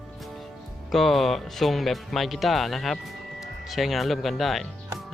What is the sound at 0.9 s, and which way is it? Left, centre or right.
Speech, centre.